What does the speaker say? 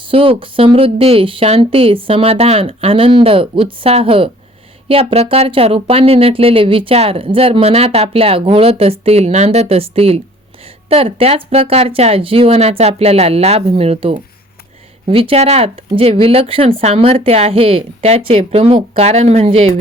सुख, समृद्धी, शांती, समाधान, आनंद, उत्साह या प्रकारच्या रूपांनी नटलेले विचार जर मनात आपल्या घोळत असतील, नांदत असतील, तर त्याच प्रकारच्या जीवनाचा आपल्याला लाभ मिळतो. विचारात जे विलक्षण सामर्थ्य आहे त्याचे प्रमुख कारण म्हणजे.